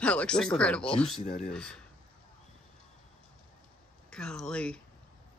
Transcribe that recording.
That looks Just look how incredible. juicy that is. Golly.